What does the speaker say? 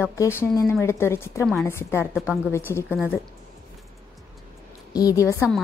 ലൊക്കേഷനിൽ നിന്നും എടുത്തൊരു ചിത്രമാണ് സിദ്ധാർത്ഥ് പങ്കുവച്ചിരിക്കുന്നത്. ഈ ദിവസം.